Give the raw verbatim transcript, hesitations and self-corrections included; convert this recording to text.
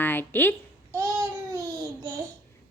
My teeth. Every day.